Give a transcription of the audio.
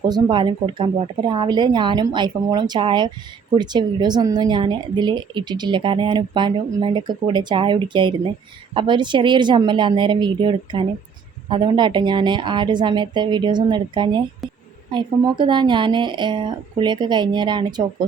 ചോക്കോസും പാലും കൊടുക്കാൻ പോകട്ടെ. അപ്പോൾ രാവിലെ ഞാനും ഐഫമോളും ചായ കുടിച്ച വീഡിയോസൊന്നും ഞാൻ ഇതിൽ ഇട്ടിട്ടില്ല. കാരണം ഞാൻ ഉപ്പാന്റെ ഉമ്മേന്റെ ഒക്കെ കൂടെ ചായ കുടിക്കായിരുന്നു. അപ്പോൾ ഒരു ചെറിയൊരു ചമ്മൽ അന്നേരം വീഡിയോ എടുക്കാൻ. അതുകൊണ്ടാട്ടോ ഞാൻ ആ ഒരു സമയത്ത് വീഡിയോസൊന്നും എടുക്കാഞ്ഞേ. ഐഫമോക്ക് ഇതാ ഞാൻ കുളിയൊക്കെ കഴിഞ്ഞേരാണ് ചോക്കോസ്.